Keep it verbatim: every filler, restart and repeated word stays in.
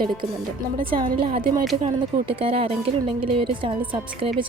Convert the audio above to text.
എടുക്കുന്നുണ്ട്. നമ്മുടെ ചാനൽ ആദ്യമായിട്ട് കാണുന്ന കൂട്ടുകാർ ആരെങ്കിലും ഉണ്ടെങ്കിൽ ഈ ഒരു ചാനൽ സബ്സ്ക്രൈബ്.